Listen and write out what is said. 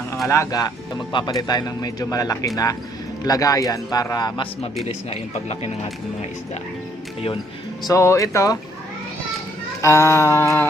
Alaga. Magpapalit tayo ng medyo malalaki na lagayan para mas mabilis nga yung paglaki ng ating mga isda. Ayun. So ito,